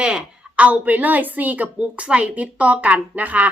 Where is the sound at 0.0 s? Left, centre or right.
Right.